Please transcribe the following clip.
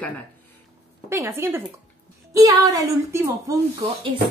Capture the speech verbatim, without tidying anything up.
Canal. Venga, siguiente Funko. Y ahora el último Funko es